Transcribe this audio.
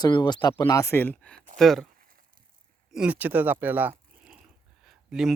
व्यवस्थापन असेल तर निश्चितच आपल्याला लिंबू.